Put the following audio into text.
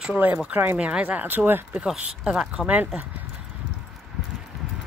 Literally were crying my eyes out to her because of that comment.